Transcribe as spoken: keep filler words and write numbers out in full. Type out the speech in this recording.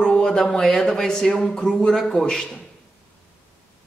Da moeda vai ser um crura costa.